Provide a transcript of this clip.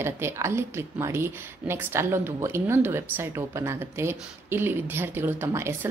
ಇರುತ್ತೆ, ಅಲ್ಲಿ ಕ್ಲಿಕ್ ಮಾಡಿ. ನೆಕ್ಸ್ಟ್ ಅಲ್ಲೊಂದು ಇನ್ನೊಂದು ವೆಬ್ಸೈಟ್ ಓಪನ್ ಆಗುತ್ತೆ. ಇಲ್ಲಿ ವಿದ್ಯಾರ್ಥಿಗಳು ತಮ್ಮ